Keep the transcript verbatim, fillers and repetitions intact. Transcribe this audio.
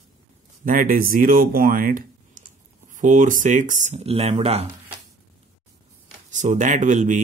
That is zero point four six lambda. So that will be.